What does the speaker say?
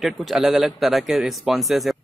कुछ अलग अलग तरह के रिस्पॉन्सेज है।